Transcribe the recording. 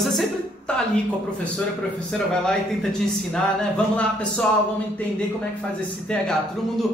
Você sempre tá ali com a professora, a professora vai lá e tenta te ensinar, né? Vamos lá, pessoal, vamos entender como é que faz esse TH. Todo mundo.